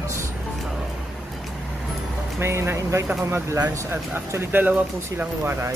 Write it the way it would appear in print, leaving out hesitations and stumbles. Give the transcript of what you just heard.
So, may na-invite ako mag-lunch at actually dalawa po silang waray.